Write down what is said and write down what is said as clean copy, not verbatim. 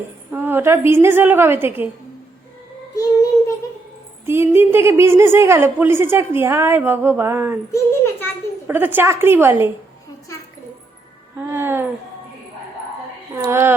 ও, ওটার বিজনেস হলো কবে থেকে? 3 দিন থেকে। 3 দিন থেকে বিজনেস হয়ে গেল পুলিশের চাকরি। হায় ভগবান! 3 দিন না, 4 দিন থেকে। ওটা তো চাকরি বলে। হ্যাঁ, চাকরি। হ্যাঁ। ও।